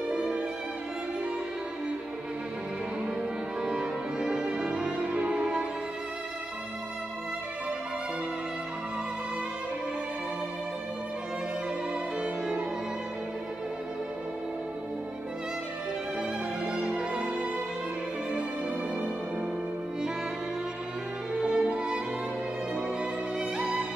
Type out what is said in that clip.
(no speech)